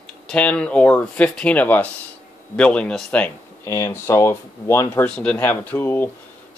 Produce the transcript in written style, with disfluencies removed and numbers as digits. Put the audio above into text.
10 or 15 of us building this thing. And so if one person didn't have a tool,